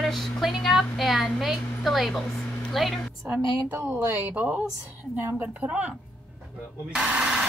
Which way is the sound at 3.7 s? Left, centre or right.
Right.